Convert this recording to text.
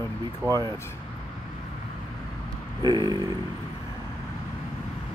Be quiet. Hey.